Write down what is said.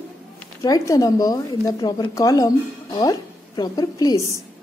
Write the number in the proper column or proper place.